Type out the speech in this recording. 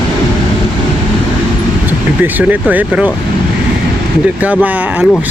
Subdivision ito eh, pero hindi ka maano.